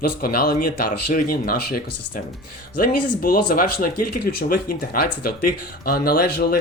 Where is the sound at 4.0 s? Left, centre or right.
Left.